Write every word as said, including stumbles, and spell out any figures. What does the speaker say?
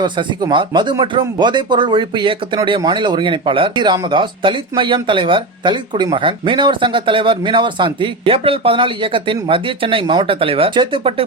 சசிகுமார், மது மற்றும் போதைப் பொருள் ஒழிப்பு இயக்கத்தினுடைய மாநில ஒருங்கிணைப்பாளர் டி ராமதாஸ், தலித் மையம் தலைவர் தலித் குடிமகன், மீனவர் சங்க தலைவர் மீனவர் சாந்தி, ஏப்ரல் பதினாலு இயக்கத்தின் மத்திய சென்னை மாவட்ட தலைவர் சேத்துப்பட்டு.